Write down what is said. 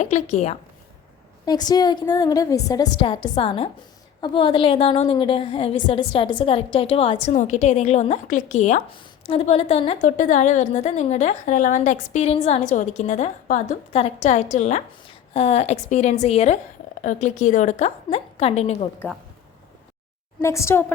Click ചെയ്യാം. Next ചോദിക്കുന്നത് നിങ്ങളുടെ വിസയുടെ സ്റ്റാറ്റസ് ആണ്. അപ്പോൾ അതിലേതാണോ നിങ്ങളുടെ വിസയുടെ സ്റ്റാറ്റസ് കറക്റ്റായിട്ട് വായിച്ച് നോക്കിയിട്ട് ഏതെങ്കിലും ഒന്ന് ക്ലിക്ക് ചെയ്യുക. അതുപോലെ തന്നെ തൊട്ട് താഴെ വരുന്നത് നിങ്ങളുടെ റെലവന്റ് എക്സ്പീരിയൻസ് ആണ് ചോദിക്കുന്നത്. അപ്പോൾ അതും കറക്റ്റായിട്ടുള്ള experience year click ചെയ്ത് കൊടുക്കുക. Then continue കൊടുക്കുക. Next open.